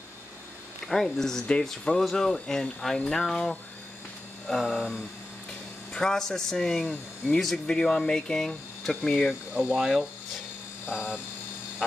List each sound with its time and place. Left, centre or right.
0.8 s speech: centre
9.5 s speech: centre
9.8 s speech: centre